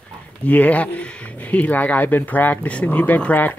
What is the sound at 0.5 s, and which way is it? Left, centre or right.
Speech, left.